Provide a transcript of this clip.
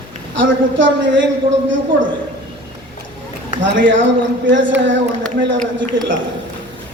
ಅದಕ್ಕೆ ಉತ್ತರ ನೀವೇನು ಕೊಡೋದು ನೀವು ಕೊಡ್ರಿ. ನನಗೆ ಯಾವಾಗ ಒಂದು PSI, ಒಂದು MLA ಅಂಜಿಕಿಲ್ಲ.